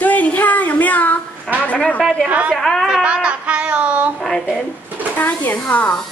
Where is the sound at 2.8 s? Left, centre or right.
Centre.